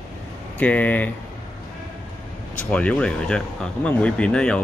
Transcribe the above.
嘅材料嚟嘅啫。啊，咁啊每邊咧有。